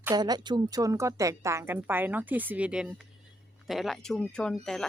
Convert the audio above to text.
แต่ละชุมชนก็แตกต่างกันไปเนาะที่สวีเดน แต่ละชุมชนแต่ละ